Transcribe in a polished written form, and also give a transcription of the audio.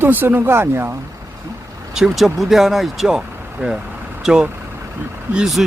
돈 쓰는 거 아니야. 지금 저 무대 하나 있죠? 예. 저 이순.